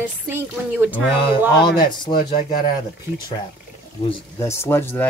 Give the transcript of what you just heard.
The sink when you would turn on the water. All that sludge I got out of the P-trap was the sludge that